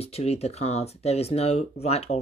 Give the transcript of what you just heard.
To read the cards. There is no right or